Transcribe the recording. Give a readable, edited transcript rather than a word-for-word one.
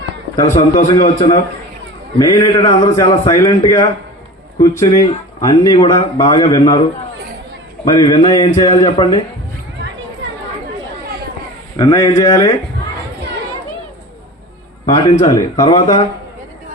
చాలా సంతోషంగా వచ్చాను. మెయిన్ ఏంటంటే అందరూ చాలా సైలెంట్గా కూర్చుని అన్నీ కూడా బాగా విన్నారు. మరి విన్నా ఏం చేయాలి చెప్పండి? విన్నా ఏం చేయాలి? పాటించాలి. తర్వాత.